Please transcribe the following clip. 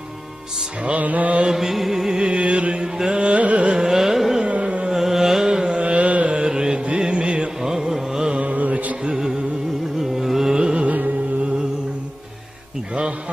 Sana bir derdimi açtım. Daha.